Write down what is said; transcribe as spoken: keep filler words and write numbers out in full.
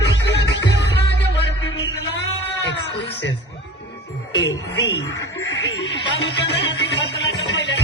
Exclusive. A V.